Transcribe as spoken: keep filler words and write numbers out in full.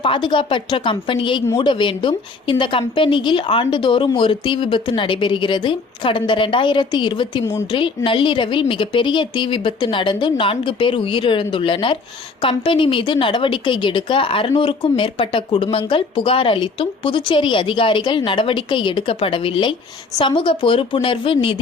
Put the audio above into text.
பாதுகாப்பற்ற கம்பெனியை மூட வேண்டும். இந்த கம்பெனியில் ஆண்டுதோறும் ஒரு தீ விபத்து நடைபெறுகிறது. கடந்த இரண்டாயிரத்தி இருபத்தி மூன்றில் நள்ளிரவில் மிகப்பெரிய தீ விபத்து நடந்து நான்கு பேர் உயிரிழந்துள்ளனர். கம்பெனி மீது நடவடிக்கை எடுக்க அறுநூறுக்கும் மேற்பட்ட குடும்பங்கள் புகார் அளித்தும் புதுச்சேரி அதிகாரிகள் நடவடிக்கை எடுக்கப்படவில்லை. சமூக பொறுப்புணர்வு நிதி.